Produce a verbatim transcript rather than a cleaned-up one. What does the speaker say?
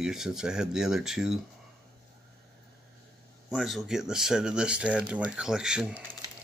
Since I had the other two, might as well get the set of this to add to my collection.